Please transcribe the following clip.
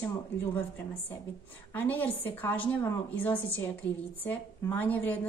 Ljubav prema sebi, a ne jer se kažnjavamo iz osjećaja krivice, manje vrednosti.